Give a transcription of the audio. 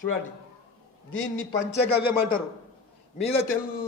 చూడండి, దీన్ని పంచగవ్యం అంటారు. మీద తెల్ల.